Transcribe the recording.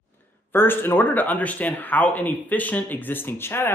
First, in order to understand how inefficient existing chat